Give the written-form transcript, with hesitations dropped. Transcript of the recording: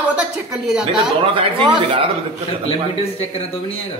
होता है, चेक कर लिया जाता है। दोनों साइड से नहीं दिखा रहा था, clamp metre से चेक करें तो भी नहीं आएगा।